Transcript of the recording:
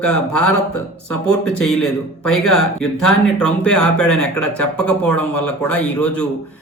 Bharat support చేయలేదు. పైగా యుద్ధాన్ని ట్రంపే ఆపాడని ఎక్కడ చెప్పకపోవడం వల్ల కూడా ఈరోజు